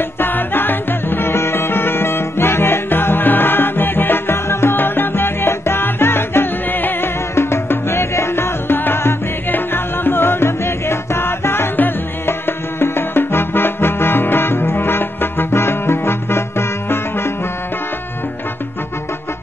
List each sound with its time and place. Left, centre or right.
0.2 s music: left
7.3 s music: left